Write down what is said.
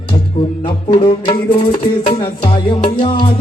బతుకున్నప్పుడు మీరు చేసిన సాయం యాది.